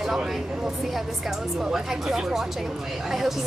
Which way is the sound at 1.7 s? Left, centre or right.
Centre.